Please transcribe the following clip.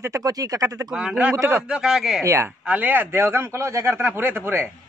Teko chi kaka teko gungu teko. Do kage. Iya. Aleya Deogam kolo jagar tana pure te pure.